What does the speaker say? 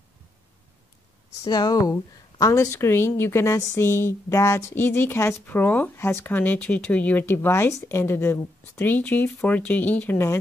So on the screen, you're gonna see that EZCast Pro has connected to your device and the 3G, 4G internet.